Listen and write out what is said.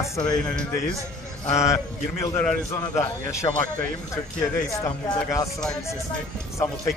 Galatasaray'ın önündeyiz. 20 yıldır Arizona'da yaşamaktayım. Türkiye'de, İstanbul'da Galatasaray Lisesi'ni, İstanbul Teknik